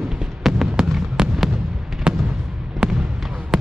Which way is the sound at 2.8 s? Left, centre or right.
Centre.